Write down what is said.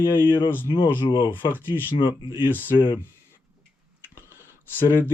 Я її розмножував фактично із середини.